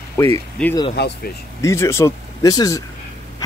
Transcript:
Wait. These are the house fish. These are, so this is.